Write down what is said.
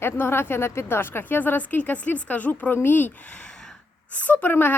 Етнографія на піддашках. Я зараз кілька слів скажу про мій супер-мега.